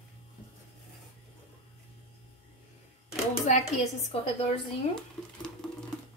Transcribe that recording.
Vou usar aqui esse escorredorzinho.